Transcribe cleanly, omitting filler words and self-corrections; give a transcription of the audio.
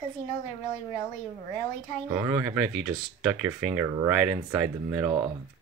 Because you know they're really, really, really tiny. I wonder what happened if you just stuck your finger right inside the middle of